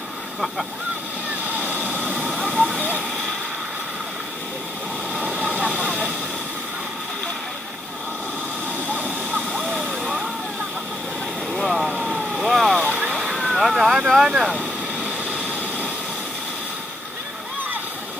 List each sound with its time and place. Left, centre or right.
1.9 s vehicle: right
2.2 s a sound: centre
10.0 s vehicle: centre
11.6 s vehicle: centre
11.9 s vehicle: centre
12.2 s vehicle: centre
12.8 s vehicle: right
13.1 s vehicle: centre